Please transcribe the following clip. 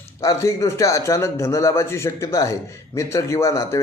आर्थिकदृष्ट्या अचानक धनलाभाची शक्यता आहे. मित्र किंवा नातेवाईक.